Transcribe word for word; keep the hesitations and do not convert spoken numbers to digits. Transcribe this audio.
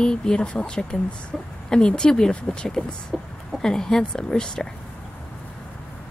Beautiful chickens. I mean, two beautiful chickens. And a handsome rooster.